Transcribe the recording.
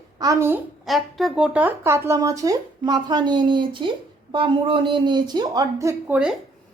আমি একটা গোটা কাতলা মাছের মাথা নিয়ে নিয়েছি বা মুড়ো নিয়ে নিয়েছি অর্ধেক করে।